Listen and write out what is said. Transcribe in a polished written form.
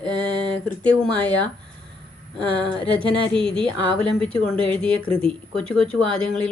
ഹൃദ്യവുമായ രചനാരീതി അവലംബിച്ചുകൊണ്ട് എഴുതിയ കൃതി. കൊച്ചു കൊച്ചു വാചകങ്ങളിൽ.